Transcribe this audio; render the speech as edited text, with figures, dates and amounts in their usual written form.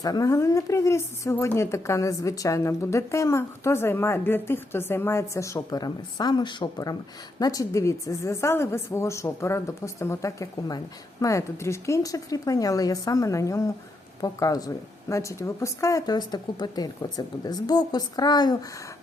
З вами Галина Пригріз. Сьогодні така незвичайна буде тема, для тих, хто займається шоперами, саме шоперами. Значить, дивіться, зв'язали ви свого шопера, допустимо, так як у мене. У мене тут трішки інше кріплення, але я саме на ньому показую. Значить, випускаєте ось таку петельку. Це буде збоку, з краю.